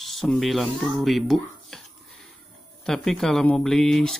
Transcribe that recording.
90.000. Tapi kalau mau beli